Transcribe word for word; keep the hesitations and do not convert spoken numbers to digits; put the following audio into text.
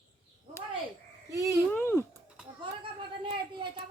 কি? বড় কাপড়টা নিয়ে দিয়ে।